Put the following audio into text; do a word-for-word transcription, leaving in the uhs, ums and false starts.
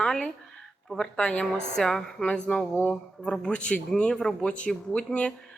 Повертаємося ми знову в робочі дні, в робочі будні.